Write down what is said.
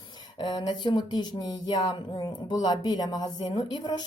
На цьому тижні я була біля магазину Ів.